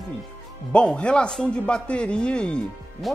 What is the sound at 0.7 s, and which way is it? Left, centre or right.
Speech, centre.